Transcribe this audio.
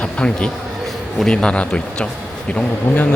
자판기 우리나라도 있죠. 이런 거 보면은.